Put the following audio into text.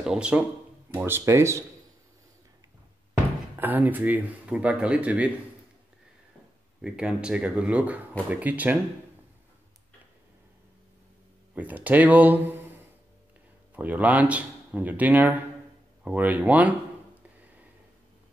Also more space. And if we pull back a little bit, we can take a good look of the kitchen with a table for your lunch and your dinner or wherever you want.